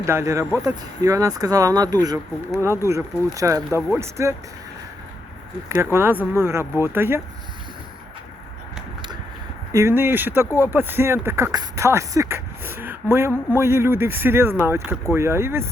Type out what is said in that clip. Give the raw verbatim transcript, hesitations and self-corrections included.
Далі работать. І вона сказала, вона дуже, вона дуже получає удовольствие, як вона за мною працює. І в неї ще такого пацієнта, як Стасик. Мої, мої люди в селі знають, какой я. І весь.